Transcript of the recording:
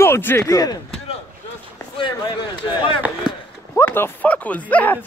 Go, Jacob! What the fuck was that?